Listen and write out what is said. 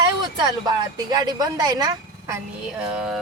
काय होत चालू बाळा, ती गाडी बंद आहे ना. आणि.